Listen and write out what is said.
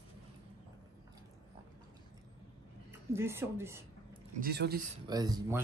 10 sur 10. 10 sur 10. Vas-y, moi.